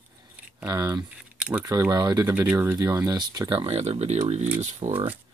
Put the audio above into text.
Worked really well. I did a video review on this. Check out my other video reviews for